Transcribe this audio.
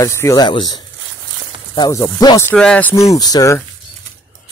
I just feel that was a buster ass move, sir.